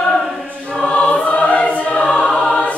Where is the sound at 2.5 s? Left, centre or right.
Left.